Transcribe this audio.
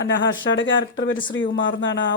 ഹർഷയുടെ character പേര് ശ്രീകുമാർ എന്നാണ്. ആ